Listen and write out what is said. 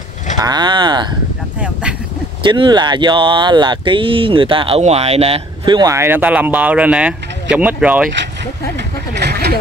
À, làm theo ta. Chính là do là cái người ta ở ngoài nè, phía ngoài người ta làm bờ rồi nè, trồng mít rồi. Có cái đường máy vô.